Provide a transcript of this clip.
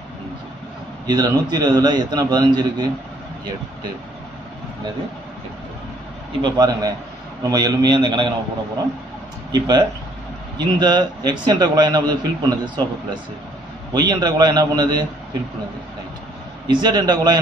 5. இதில் 120இல் எத்தனை 15 இருக்குது? 8. என்னது? 8. இப்போ பாருங்களேன், ரொம்ப எளிமையாக இந்த கணக்கை நம்ம போட போகிறோம். இப்போ இந்த எக்ஸ் என்ற குழாய் என்ன பண்ணுது? ஃபில் பண்ணுது. ஸோ அப்போ ப்ளஸ்ஸு. ஒய் என்ற குழாய் என்ன பண்ணுது? ஃபில் பண்ணுது. ரைட். இசட் என்ற குழாய்.